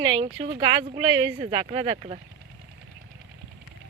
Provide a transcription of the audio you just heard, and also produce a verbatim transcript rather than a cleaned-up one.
নাই, শুধু গাছগুলাই হয়েছে জাকড়া জাকড়া।